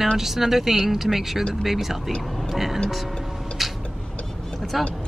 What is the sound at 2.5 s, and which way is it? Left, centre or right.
Speech, centre.